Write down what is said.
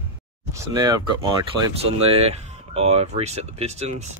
So now I've got my clamps on there. I've reset the pistons.